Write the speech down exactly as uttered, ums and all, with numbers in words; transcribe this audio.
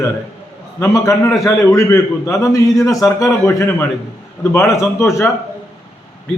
ನಮ್ಮ ಕನ್ನಡ ಶಾಲೆ ಉಳಿಬೇಕು ಅಂತ ಅದನ್ನು ಈ ದಿನ ಸರ್ಕಾರ ಘೋಷಣೆ ಮಾಡಿದ್ದು, ಅದು ಬಹಳ ಸಂತೋಷ.